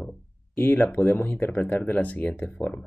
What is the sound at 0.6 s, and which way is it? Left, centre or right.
Speech, left.